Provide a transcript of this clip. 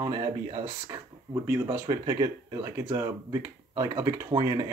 Abbey-esque would be the best way to pick it. Like it's a Victorian